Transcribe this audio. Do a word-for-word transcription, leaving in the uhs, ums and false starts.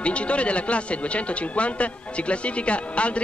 Vincitore della classe duecentocinquanta si classifica Aldrich.